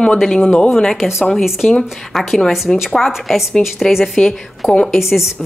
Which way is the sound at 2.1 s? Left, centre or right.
Centre.